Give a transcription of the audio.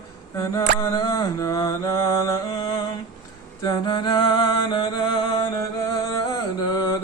Na na na na na na. Da da da da da da da.